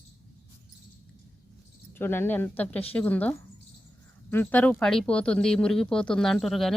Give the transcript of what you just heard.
చూడండి ఎంత ఫ్రెష్గా ఉందో. అందరూ పడిపోతుంది మురిగిపోతుంది అంటారు, కానీ.